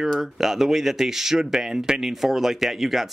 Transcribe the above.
The way that they should bend, bending forward like that. You got